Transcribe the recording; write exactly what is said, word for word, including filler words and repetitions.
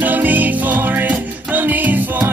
No need for it, no need for